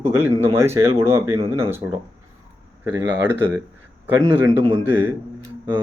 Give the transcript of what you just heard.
உறுப்புகள் இந்த மாதிரி செயல்படும் அப்படின்னு வந்து நாங்கள் சொல்கிறோம். சரிங்களா? அடுத்தது கண் ரெண்டும் வந்து.